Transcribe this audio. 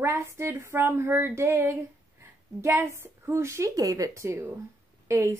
Arrested from her dig. Guess who she gave it to? A